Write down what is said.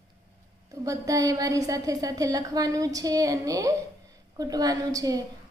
તો બધાએ મારી સાથે સાથે લખવાનું છે અને કૂટવાનું છે.